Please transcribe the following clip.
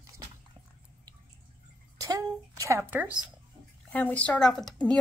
10 chapters, and we start off with